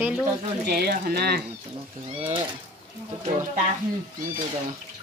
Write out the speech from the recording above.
Peb lub.